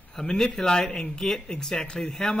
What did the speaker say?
manipulate and get exactly how